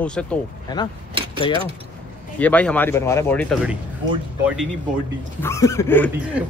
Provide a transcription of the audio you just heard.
उसे तो है ना, सही है ना। ये भाई हमारी बनवा रहा है बॉडी तगड़ी, बॉडी नहीं बॉडी बॉडी।